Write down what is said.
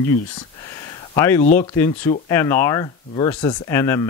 Use. I looked into NR versus NMN.